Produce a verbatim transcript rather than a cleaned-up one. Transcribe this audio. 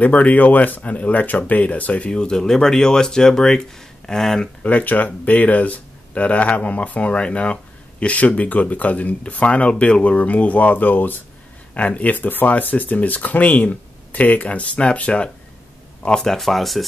Liberty O S and Electra Beta. So if you use the Liberty O S jailbreak and Electra Betas that I have on my phone right now, you should be good, because the final build will remove all those. And if the file system is clean, take and snapshot off that file system.